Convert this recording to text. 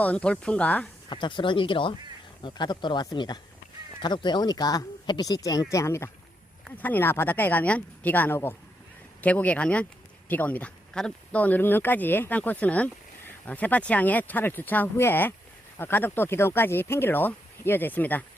돌풍과 갑작스러운 일기로 가덕도로 왔습니다. 가덕도에 오니까 햇빛이 쨍쨍합니다. 산이나 바닷가에 가면 비가 안 오고 계곡에 가면 비가 옵니다. 가덕도 느릅눈까지 산 코스는 세파치항에 차를 주차 후에 가덕도 기동까지 팽길로 이어져 있습니다.